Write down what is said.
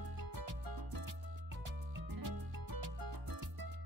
(no speech)